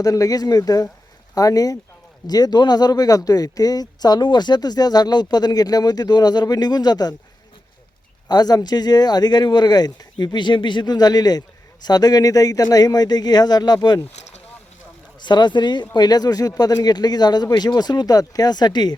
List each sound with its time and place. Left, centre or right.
0.0 s speech: left
8.3 s speech: left
15.2 s speech: left
16.0 s speech: left